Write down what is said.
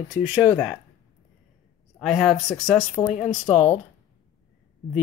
To show that, I have successfully installed the